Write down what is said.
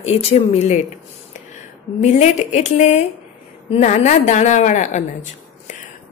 એ છે millet. Millet એટલે નાના દાણાવાળા અનાજ.